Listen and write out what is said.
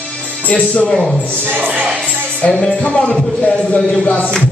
It's the Lord's. Amen. Come on and put your hands together and give God some.